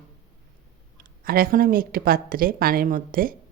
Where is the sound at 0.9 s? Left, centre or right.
Right.